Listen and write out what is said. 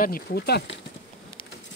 Zadnji puta.